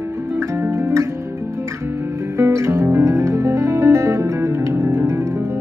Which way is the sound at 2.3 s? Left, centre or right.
Right.